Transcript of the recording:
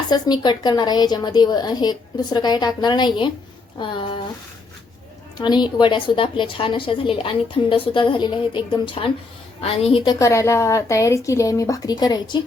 असंच मी कट करणार आहे, याच्यामध्ये हे दुसरं काही टाकणार नाही आहे. आणि वड्यासुद्धा आपल्या छान अशा झालेल्या आणि थंडसुद्धा झालेल्या आहेत एकदम छान. आणि इथं करायला तयारी केली आहे मी भाकरी करायची.